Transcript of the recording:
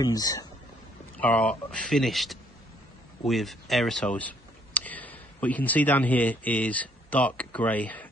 Ends are finished with aerosols. What you can see down here is dark grey.